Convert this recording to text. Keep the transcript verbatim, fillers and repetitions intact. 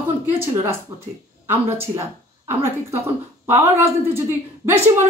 তখন কে ছিল রাজপথে? আমরা ছিলাম। আমরা কি তখন পাওয়ার রাজনীতি যদি বেশি মনে